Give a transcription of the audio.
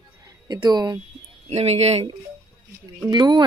ಇದು ನಿಮಗೆ ಬ್ಲೂ.